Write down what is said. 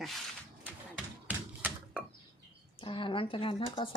หลังจากนั้นเราก็